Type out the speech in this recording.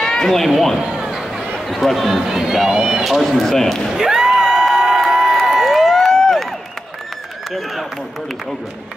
In lane 1, the freshman from Cal, Carson Sam. Stanford sophomore Curtis Ogren.